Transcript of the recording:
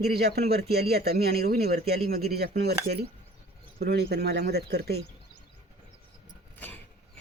गिरिजा पण वरती आली आता. मी आणि रोहिणी वरती आली, मग गिरिजा पण वरती आली. रोहिणी पण मला मदत करते.